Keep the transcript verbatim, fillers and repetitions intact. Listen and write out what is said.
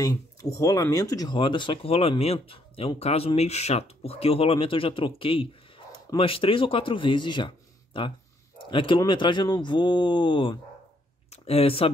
O rolamento de roda, só que o rolamento é um caso meio chato, porque o rolamento eu já troquei umas três ou quatro vezes já, tá? A quilometragem eu não vou é, saber.